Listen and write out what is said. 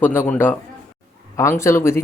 పొందకుండా ఆంక్షలు.